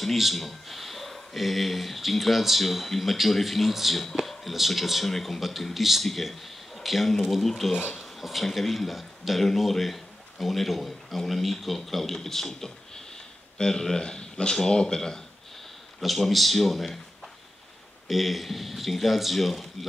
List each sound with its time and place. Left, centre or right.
0.0 s speech: centre
16.0 s speech: centre
18.0 s speech: centre